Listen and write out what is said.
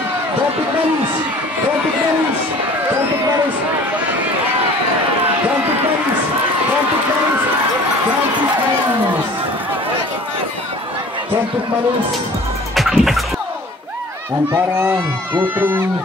Cantik manis, cantik manis, cantik manis, cantik manis, cantik manis, cantik manis, cantik manis antara Putri.